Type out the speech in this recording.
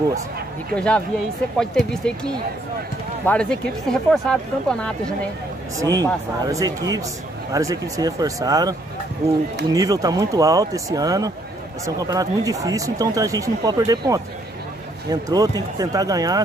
Boas. E que eu já vi aí, você pode ter visto aí que várias equipes se reforçaram pro campeonato já, né? Sim, várias equipes se reforçaram. O nível está muito alto esse ano. Vai ser um campeonato muito difícil, então a gente não pode perder ponto. Entrou, tem que tentar ganhar.